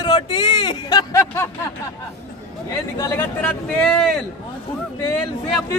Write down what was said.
रोटी। ये निकालेगा तेरा तेल, उस तेल से अपनी।